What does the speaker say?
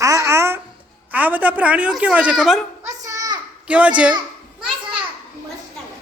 આ બધા પ્રાણીઓ કેવા છે ખબર? કેવા છે?